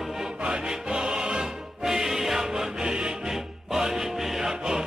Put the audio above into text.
Πανικός, η απονίκη, Ολυμπιακός.